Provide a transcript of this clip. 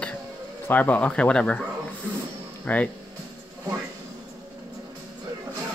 Fireball. Okay, whatever. Right?